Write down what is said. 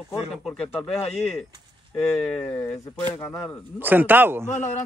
Corten, porque tal vez allí se pueden ganar centavos. No es la gran